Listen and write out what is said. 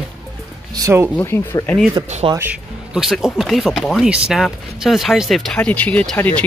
So looking for any of the plush. Looks like, oh, they have a Bonnie Snap. So the highest they have Tiny Chica, Tiny Chica.